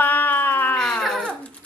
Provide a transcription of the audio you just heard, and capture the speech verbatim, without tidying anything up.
Wow.